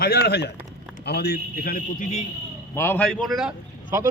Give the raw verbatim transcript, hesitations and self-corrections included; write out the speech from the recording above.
হাজার হাজার আমাদের এখানে প্রতিটি মা ভাই বোনেরা।